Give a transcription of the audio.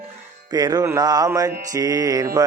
பெருநாமச் சீர்ப.